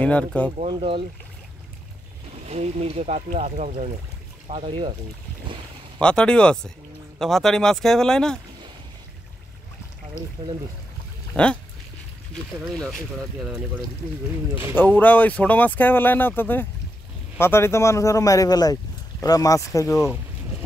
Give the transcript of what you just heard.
মিনার cup, bundle, রুই, মির্গে, কাতলা আছে সব ধরনের। পাতাড়িও আছে। পাতাড়িও আছে। তা পাতাড়ি মাছ খেয়ে ফেলায় না? হ্যাঁ, তো ওরা ওই ছোটো মাছ খেয়ে ফেলায় না? তাতে পাতাড়ি তো মানুষ আরো মেরে ফেলায়, ওরা মাছ খাইবেও।